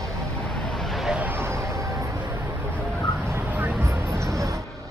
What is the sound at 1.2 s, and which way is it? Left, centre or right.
Vehicle, right.